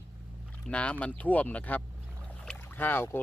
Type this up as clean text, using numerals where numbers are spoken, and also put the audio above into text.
น้ำมันท่วมนะครับ ข้าวก็